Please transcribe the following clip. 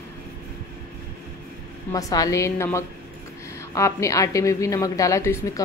मसाले, नमक, आपने आटे में भी नमक डाला तो इसमें।